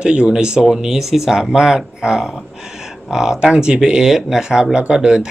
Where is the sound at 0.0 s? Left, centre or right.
Right.